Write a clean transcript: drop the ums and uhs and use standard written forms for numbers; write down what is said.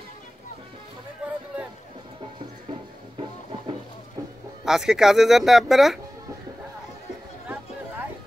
আজকে কাজে যান না আপনারা?